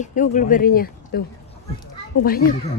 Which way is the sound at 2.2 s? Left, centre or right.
Left.